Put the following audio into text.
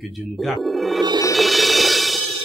Que Dieu nous garde.